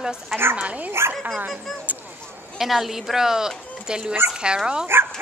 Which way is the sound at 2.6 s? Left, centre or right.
Centre.